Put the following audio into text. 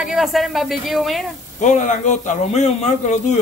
Aquí va a ser en barbecue, mira. Cola de langosta, lo mío es mejor que lo tuyo.